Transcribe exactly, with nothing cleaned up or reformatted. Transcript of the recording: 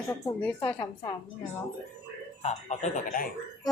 สุขุมวิทซอยสามสามไหนวะ ถามเคาน์เตอร์ก่อนก็ได้